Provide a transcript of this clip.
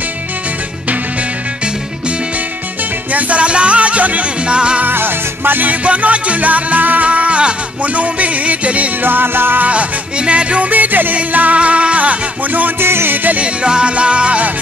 Ɲɛsarala jɔnni na Mali kɔnɔ jula la minnu bi deli lɔ a la, i ne dun bi deli la minnu ti deli lɔ a la.